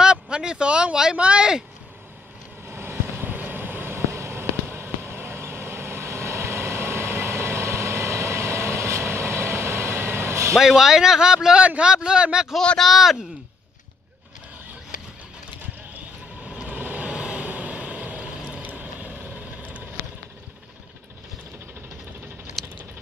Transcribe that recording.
ครับคันที่สองไหวไหม ไม่ไหวนะครับเลื่อนครับเลื่อนแมคโครดัน